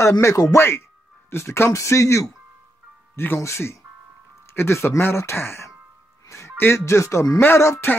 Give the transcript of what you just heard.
To make a way just to come see you. You're going to see. It's just a matter of time. It's just a matter of time.